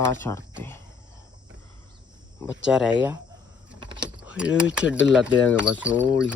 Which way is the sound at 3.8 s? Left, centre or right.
Centre.